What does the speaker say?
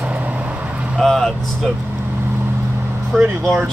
This is a pretty large